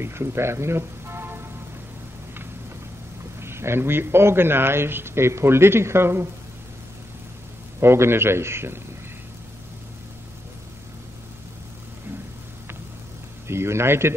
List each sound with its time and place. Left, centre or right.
0.0 s speech: right
3.3 s a man's voice: right
7.8 s a man's voice: right
13.5 s a man's voice: right